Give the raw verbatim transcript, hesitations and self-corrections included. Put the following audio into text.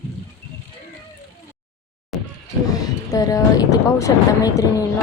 तर इथे पाहू शकता मैत्रिणींनो.